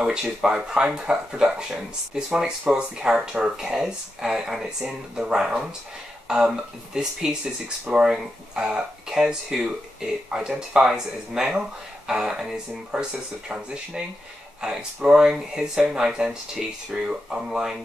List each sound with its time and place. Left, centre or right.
0.0 s speech: centre
14.6 s speech: centre